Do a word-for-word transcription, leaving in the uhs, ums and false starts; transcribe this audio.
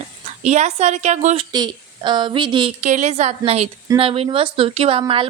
यासारख्या गोष्टी विधी केले जात नाहीत. नवीन वस्तू किंवा माल.